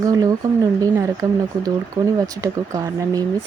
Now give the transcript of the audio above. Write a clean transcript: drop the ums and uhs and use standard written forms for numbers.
లోకము నుండి నరకమునకు తోడ్కొని వచ్చుటకు కారణమేమి?